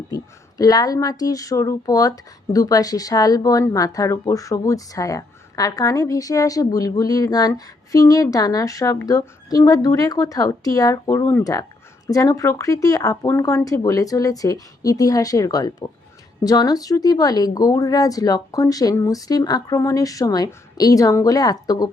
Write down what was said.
লাল মাটির সরু পথ, দুপাশে শালবন, মাথার ওপর সবুজ ছায়া, আর কানে ভেসে আসে বুলবুলির গান, ফিঙের ডানার শব্দ কিংবা দূরে কোথাও টিয়ার করুণ ডাক, যেন প্রকৃতি আপন কণ্ঠে বলে চলেছে ইতিহাসের গল্প। জনশ্রুতি বলে গৌড়রাজ লক্ষণ সেন মুসলিম আক্রমণের সময় এই জঙ্গলে আত্মগোপন।